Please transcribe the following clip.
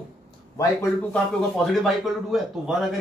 y equal to 2 कहां पे होगा, positive y equal to 2 है, तो 1 अगर।